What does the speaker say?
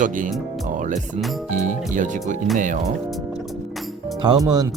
적인 레슨이 이어지고 있네요. 다음은.